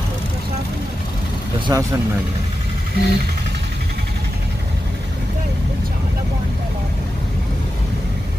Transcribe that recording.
ప్రశాసన్ నగర్. ఇంకా ఇల్లు చాలా బాగుంటాయి లోపల.